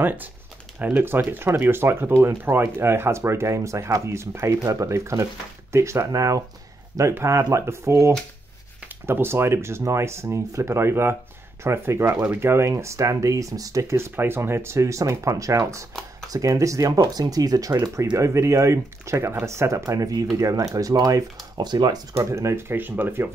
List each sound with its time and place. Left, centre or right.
0.0 s speech: right
18.1 s speech: right
21.5 s speech: right
22.1 s speech: right